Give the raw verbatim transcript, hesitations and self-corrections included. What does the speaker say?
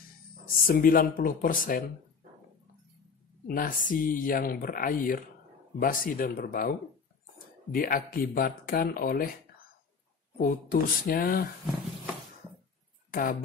sembilan puluh persen nasi yang berair, basi dan berbau diakibatkan oleh putusnya kabel.